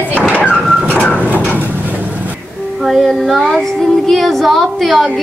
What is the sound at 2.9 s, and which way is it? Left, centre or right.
Child singing, centre.